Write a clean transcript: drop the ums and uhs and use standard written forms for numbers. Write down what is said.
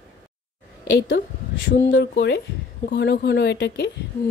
এই তো সুন্দর করে ঘন ঘন এটাকে।